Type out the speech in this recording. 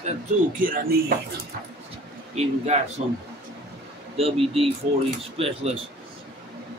That toolkit I need. Even got some WD-40 Specialist.